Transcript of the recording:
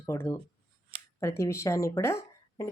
ప్రతి విషయాన్ని కూడా.